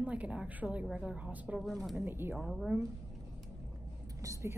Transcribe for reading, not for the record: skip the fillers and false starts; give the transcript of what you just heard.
Like an actual like regular hospital room. I'm in the ER room just because.